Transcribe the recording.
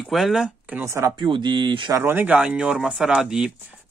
Quel che non sarà più di Sciarrone Gagnor, ma sarà di